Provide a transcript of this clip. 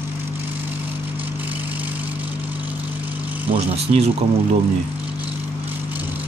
Можно снизу, кому удобнее.